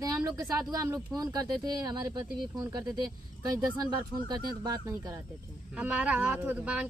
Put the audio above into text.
हम लोग के साथ हुआ, हम लोग फोन करते थे, हमारे पति भी फोन करते थे, कहीं दसन बार फोन करते हैं तो बात नहीं कराते थे। हमारा हाथ उथ बांध।